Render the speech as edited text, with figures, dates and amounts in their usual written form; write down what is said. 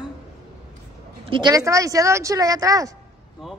¿Y qué le estaba diciendo, don Chilo, allá atrás? No.